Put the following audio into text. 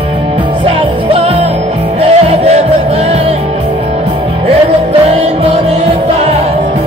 Satisfied, have everything, everything money buys.